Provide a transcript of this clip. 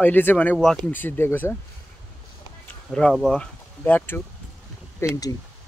अहिले चाहिँ भने वाकिङ सिद्धिएको छ र अब back to painting.